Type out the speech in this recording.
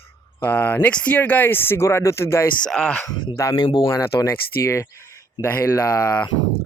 Next year guys, sigurado to guys, daming bunga na to next year dahil.